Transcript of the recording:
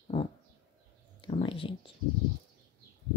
Ó, calma aí, gente.